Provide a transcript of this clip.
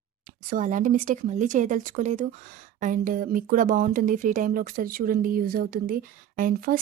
So అలాంటి mistakes మళ్ళీ చేయదలుచుకోలేదు. And మీకు కూడా బాగుంటుంది, ఫ్రీ టైంలో ఒకసారి చూడండి, యూజ్ అవుతుంది. And first.